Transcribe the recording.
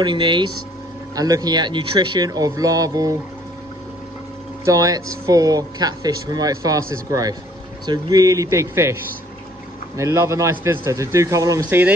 These and looking at nutrition of larval diets for catfish to promote fastest growth. So really big fish. And they love a nice visitor, so do come along and see these.